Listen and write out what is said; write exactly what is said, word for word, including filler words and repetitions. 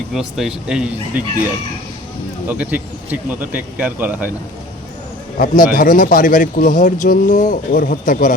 ক্ষতিগ্রস্ত এই- এই দিক দিয়ে আর কি। ওকে ঠিক ঠিক মতো টেক কেয়ার করা হয় না। আপনার ধারণা পারিবারিক কলহের জন্য ওর হত্যা করা।